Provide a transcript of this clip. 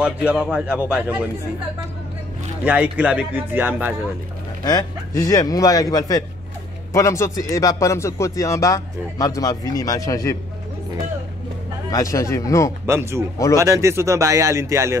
W ap di, apa w pa janm wè misye. Nya ekri l ap ekri di a m pa janm wè li. Hein? JJM, yon bagay ki pral fèt. Pandan m sot, e pa pandan m sot kote anba, m ap di m ap vini, m al chanje m. M al chanje m, non. Ban m di w. Pandan n te sot anba e ale n te ale.